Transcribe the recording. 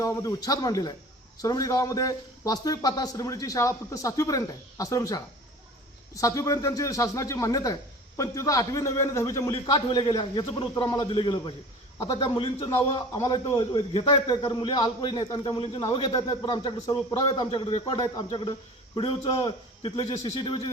गावामध्ये उच्छाद मांडलेला आहे. सरमडी गावामध्ये वास्तविक पाहता सरमडीची शाळा फक्त सातवीपर्यंत आहे, आश्रमशाळा सातवीपर्यंत त्यांची शासनाची मान्यता आहे, पण तिथं आठवी, नववी आणि दहावीच्या मुली का ठेवल्या गेल्या याचं पण उत्तर आम्हाला दिलं गेलं पाहिजे. आता त्या मुलींचं नावं आम्हाला इथं घेता येत नाही, कारण मुली अल्पवयीन आहेत आणि त्या मुलींची नावं घेता येत नाहीत. पण आमच्याकडे सर्व पुरावे आहेत, आमच्याकडे रेकॉर्ड आहेत, आमच्याकडे व्हिडिओचं तिथले जे CCTVचे.